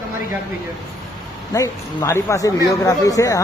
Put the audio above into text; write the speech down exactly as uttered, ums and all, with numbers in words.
તમારી જાતવી છે. નહીં, મારી પાસે વિડીયોગ્રાફી છે.